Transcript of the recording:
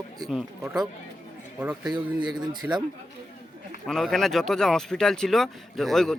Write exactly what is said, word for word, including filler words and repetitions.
হুম। কটক কটক থেকে একদিন একদিন ছিলাম। মানে ওইখানে যত যা হসপিটাল ছিল যে ওই।